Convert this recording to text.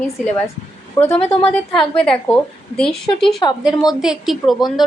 Syllabus. প্রথমে তোমাদের থাকবে দেখো 150টি শব্দের মধ্যে একটি প্রবন্ধ।